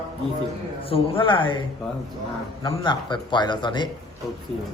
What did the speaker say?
20 สูงเท่าไหร่ 165 น้ำหนักปล่อยๆเราตอนนี้ 64